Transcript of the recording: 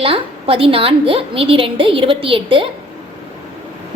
14, மீதி 2 28.